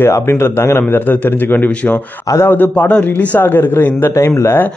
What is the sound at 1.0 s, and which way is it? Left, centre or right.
A man's voice, left.